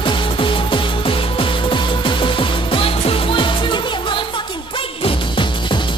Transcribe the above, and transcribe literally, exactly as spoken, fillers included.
One, two, one, two. Give me a motherfucking break.